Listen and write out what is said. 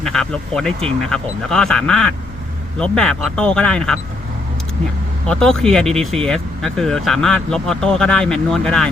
นะครับ ลบโค้ดได้จริงนะครับผมแล้วก็สามารถ ลบแบบ auto ก็ได้นะครับ เนี่ย auto clear DDCS ก็คือสามารถลบ auto ก็ได้ manual ก็ได้.